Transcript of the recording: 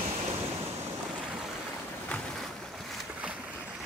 (no speech)